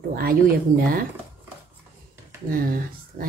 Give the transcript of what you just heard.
Ayu ya Bunda. Nah, setelah